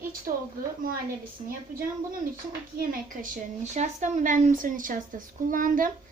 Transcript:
İç dolgu muhallebisini yapacağım. Bunun için 2 yemek kaşığı nişasta, ben mısır nişastası kullandım.